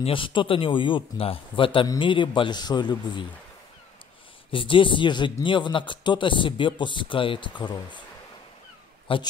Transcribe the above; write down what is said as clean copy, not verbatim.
Мне что-то неуютно в этом мире большой любви. Здесь ежедневно кто-то себе пускает кровь. О